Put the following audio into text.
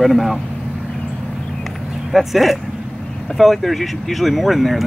Spread them out. That's it. I felt like there's usually more in there than